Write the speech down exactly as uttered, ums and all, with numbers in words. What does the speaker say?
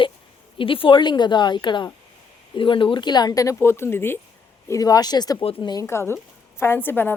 ఇది ఫోల్డింగ్ కదా ఇక్కడ. ఇదిగోండి, ఊరికి ఇలా అంటేనే పోతుంది ఇది. ఇది వాష్ చేస్తే పోతుంది, ఏం కాదు. ఫ్యాన్సీ బనారస్.